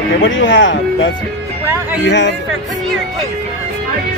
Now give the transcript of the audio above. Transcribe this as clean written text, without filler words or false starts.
Okay, what do you have? That's Well, are you for cookie or cake?